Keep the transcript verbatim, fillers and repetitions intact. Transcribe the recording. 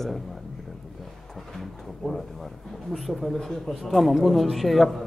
Var. Bir de burada takımın toplu hali var. Mustafa'yla şey yaparsan. Tamam, bunu şey yap.